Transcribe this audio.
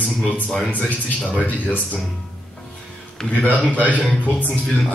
1962 dabei die ersten. Und wir werden gleich einen kurzen Film